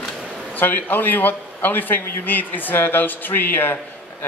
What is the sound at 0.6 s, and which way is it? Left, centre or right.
A woman's voice, left.